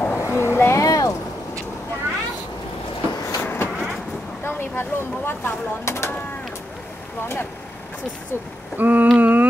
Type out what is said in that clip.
หิวแล้ว ต้องมีพัดลมเพราะว่าเตาร้อนมาก ร้อนแบบสุด อืม